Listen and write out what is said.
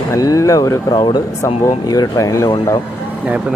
നല്ല ഒരു ക്രൗഡ് സംഭവം ഈ ഒരു ട്രെയിനിലും ഉണ്ടാവും. ഞാനിപ്പോൾ